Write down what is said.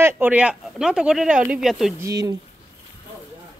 Ũrĩa no tũgũrĩre Olivia tũjini.